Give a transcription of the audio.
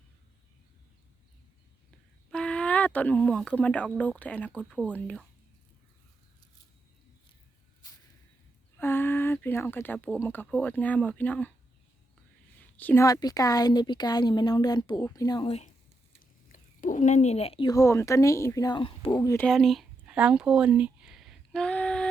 ป้าต้นมะม่วงคือมาดอกดกแต่อนาคตโพนอยู่ ป้าพี่น้องก็จะปลูกมันกระโพดงามบ่พี่น้อง ขินฮอดปีกายในปีกายนี่แม่น้องเดือนปลูกพี่น้องเอ้ย ปลูกนั่นนี่แหละอยู่โฮมต้นนี้พี่น้องปลูกอยู่แถวนี้ล้างโพนนี่ งา